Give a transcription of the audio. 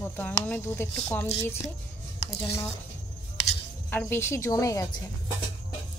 হতো। আমি মনে হয় দুধ একটু কম দিয়েছি, ওই জন্য আর বেশি জমে গেছে।